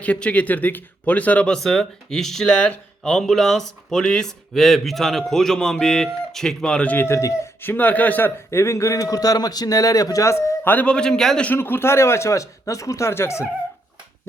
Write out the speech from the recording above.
Kepçe getirdik. Polis arabası, işçiler, ambulans, polis ve bir tane kocaman bir çekme aracı getirdik. Şimdi arkadaşlar, Evin Green'i kurtarmak için neler yapacağız? Hadi babacığım, gel de şunu kurtar yavaş yavaş. Nasıl kurtaracaksın?